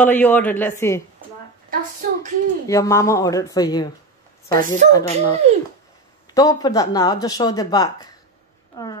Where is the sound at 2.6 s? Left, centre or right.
Centre.